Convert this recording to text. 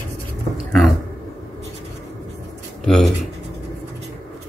Học tươi.